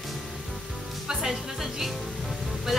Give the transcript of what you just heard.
Pasensya na sa jeep. Wala.